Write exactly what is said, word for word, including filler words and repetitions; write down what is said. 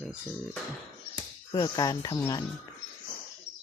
ไปซื้อ เพื่อการทำงาน